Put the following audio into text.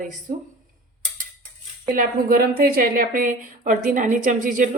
લઈશું. તેલ આપણું ગરમ થઈ જાય એટલે આપણે અડધી નાની ચમચી જેટલું.